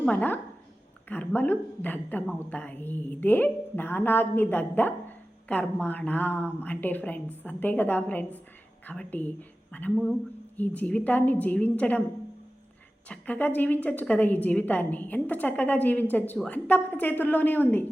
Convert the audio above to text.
మన కర్మలు దగ్ధమవుతాయి. ఇదే జ్ఞానాగ్ని దగ్ధ కర్మాణం అంటే ఫ్రెండ్స్, అంతే కదా ఫ్రెండ్స్. కాబట్టి మనము ఈ జీవితాన్ని జీవించడం చక్కగా జీవించవచ్చు కదా. ఈ జీవితాన్ని ఎంత చక్కగా జీవించవచ్చు, అంతా మన చేతుల్లోనే ఉంది.